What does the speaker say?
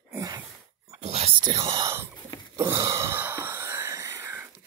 Blast it all.